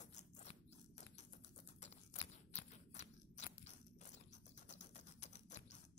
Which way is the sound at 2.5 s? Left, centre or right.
Left.